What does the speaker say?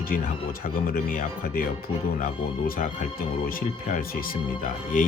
부진하고 자금 흐름이 악화되어 부도나고 노사 갈등으로 실패할 수 있습니다.